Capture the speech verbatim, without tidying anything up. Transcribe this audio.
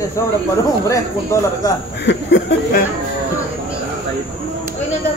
Sobra para un fresco, un dólar acá.